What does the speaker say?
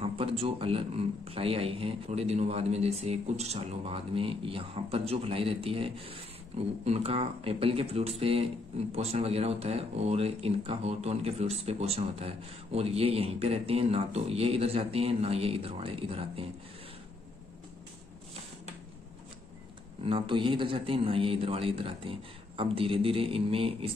पर जो अलग फ्लाई आई है थोड़े दिनों बाद में, जैसे कुछ सालों बाद में, यहाँ पर जो फ्लाई रहती है उनका एप्पल के फ्रूट्स पे पोषण वगैरह होता है और इनका हॉथॉर्न के फ्रूट्स पे पोषण होता है। और ये यहीं पे रहते हैं, ना तो ये इधर जाते हैं ना ये इधर वाले इधर आते हैं, ना तो ये इधर जाते हैं ना ये इधर वाले इधर आते हैं। अब धीरे धीरे इनमें इस